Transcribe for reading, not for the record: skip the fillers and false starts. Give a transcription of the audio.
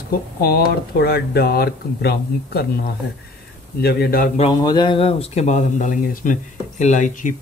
इसको और थोड़ा डार्क ब्राउन करना है। जब ये डार्क ब्राउन हो जाएगा उसके बाद हम डालेंगे इसमें इलायची।